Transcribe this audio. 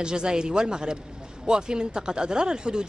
الجزائر والمغرب. وفي منطقة أدرار الحدود.